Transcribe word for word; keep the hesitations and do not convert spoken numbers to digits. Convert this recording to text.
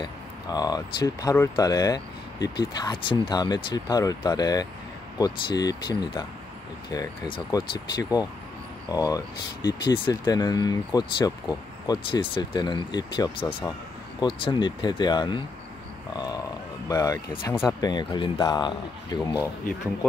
어, 칠, 팔월 달에 잎이 다 진 다음에 칠, 팔월 달에 꽃이 핍니다. 이렇게 그래서 꽃이 피고, 어, 잎이 있을 때는 꽃이 없고 꽃이 있을 때는 잎이 없어서 꽃은 잎에 대한 어, 뭐야 이렇게 상사병에 걸린다. 그리고 뭐 잎은 꽃